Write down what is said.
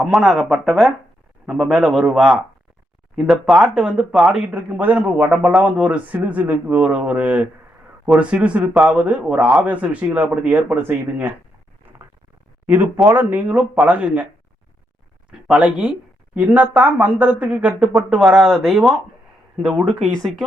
அம்மனாகப்பட்டவ நம்ம மேலே வருவா. இந்த பாட்டு வந்து பாடிக்கிட்டு இருக்கும்போதே நம்ம உடம்பெல்லாம் வந்து ஒரு சிலு சிலு ஒரு ஒரு ஒரு சிறு சிரிப்பாவது ஒரு ஆவேச விஷயங்களை படுத்தி ஏற்பட செய்யுதுங்க. இது போல் நீங்களும் பழகுங்க. பழகி இன்னத்தான் மந்திரத்துக்கு கட்டுப்பட்டு வராத தெய்வம் இந்த உடுக்கை இசைக்கும்.